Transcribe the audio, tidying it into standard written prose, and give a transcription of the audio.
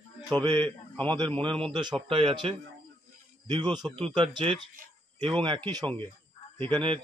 তবে আমাদের মনের মধ্যে সবটাই আছে, দীর্ঘ শত্রুতার জের এবং একই সঙ্গে এখানের।